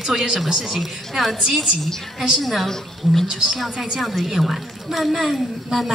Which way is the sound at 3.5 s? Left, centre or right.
Centre.